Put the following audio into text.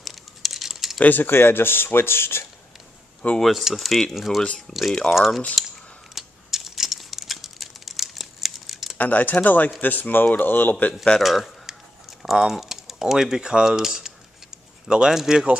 Basically, I just switched who was the feet and who was the arms. And I tend to like this mode a little bit better, only because the land vehicle